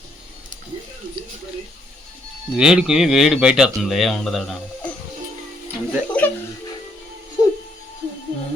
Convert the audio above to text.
వేడికి వేడి బయట వస్తుంది, ఏం ఉండదు ఆడ. అంతే.